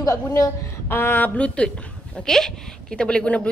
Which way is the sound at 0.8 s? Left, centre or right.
Left.